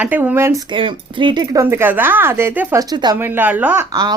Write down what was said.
అంటే women's free ticket ఉంది కదా, అదైతే ఫస్ట్ తమిళనాడులో.